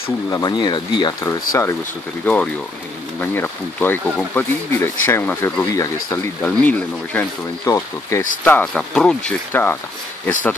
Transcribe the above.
Sulla maniera di attraversare questo territorio in maniera appunto ecocompatibile. C'è una ferrovia che sta lì dal 1928, che è stata progettata, è stata